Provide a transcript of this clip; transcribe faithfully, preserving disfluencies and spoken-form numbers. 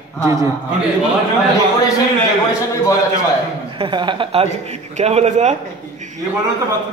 जी जी। Decoration decoration भी बहुत अच्छा है। आज क्या बोला साहब? ये बोल रहा था।